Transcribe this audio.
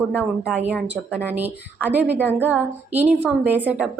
ఉంటాయి అని చెప్పనని. అదేవిధంగా యూనిఫామ్ వేసేటప్పుడు.